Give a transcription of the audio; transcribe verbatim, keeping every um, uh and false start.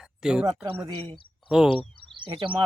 ते नवरात्रामध्ये हो. ह्याच्या.